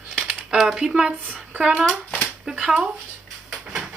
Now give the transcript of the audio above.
Piepmatz-Körner gekauft.